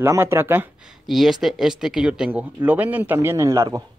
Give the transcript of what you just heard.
La matraca y este que yo tengo. Lo venden también en largo.